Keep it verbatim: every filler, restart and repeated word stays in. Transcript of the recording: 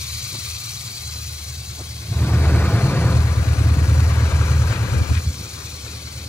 (no speech)